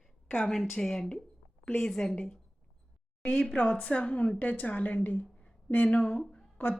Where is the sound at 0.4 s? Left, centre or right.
Centre.